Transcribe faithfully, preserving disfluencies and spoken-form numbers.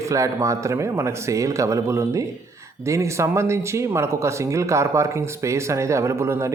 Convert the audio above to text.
Flat మాత్రమే మనకు సేల్కి అవైలబుల్ ఉంది. దీనికి సంబంధించి మనకు ఒక single car parking space అనేది అవైలబుల్ ఉందండి.